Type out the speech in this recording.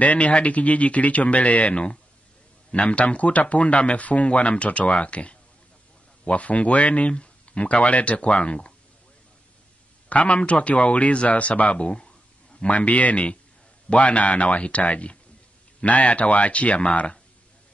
Nendeni hadi kijiji kilicho mbele yenu, na mtamkuta punda amefungwa na mtoto wake. Wafungueni mkawalete kwangu. Kama mtu akiwauliza sababu, mwambieni Bwana anawahitaji, naye atawaachia mara.